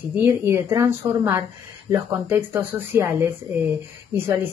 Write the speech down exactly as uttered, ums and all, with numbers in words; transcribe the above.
Y de transformar los contextos sociales, eh, visualizando.